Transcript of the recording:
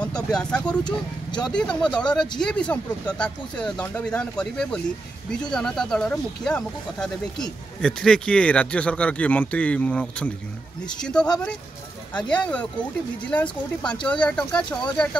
ମନ୍ତବ୍ୟ ଆଶା କରୁଛୁ। ଯଦି ତମ ଦଳର ଯିଏ ବି ସମ୍ପୃକ୍ତ, ତାକୁ ସେ ଦଣ୍ଡବିଧାନ କରିବେ ବୋଲି ବିଜୁ ଜନତା ଦଳର ମୁଖିଆ ଆମକୁ କଥା ଦେବେ କି? ଏଥିରେ କିଏ ରାଜ୍ୟ ସରକାର କିଏ ମନ୍ତ୍ରୀ ଅଛନ୍ତି କି? ନିଶ୍ଚିତ ଭାବରେ ଆଜ୍ଞା। କୋଉଠି ଭିଜିଲାନ୍ସ, କୋଉଠି 5000 ଟଙ୍କା, 6000 ଟଙ୍କା।